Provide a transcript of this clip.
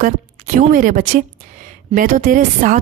कर, क्यों मेरे बच्चे, मैं तो तेरे साथ।